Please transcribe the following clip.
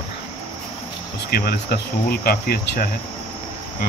उसके बाद इसका सोल काफ़ी अच्छा है।